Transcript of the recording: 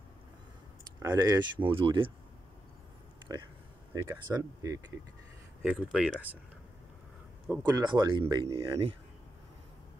على إيش موجودة. هيك أحسن، هيك هيك هيك بتبين أحسن، وبكل الأحوال هي مبينة يعني.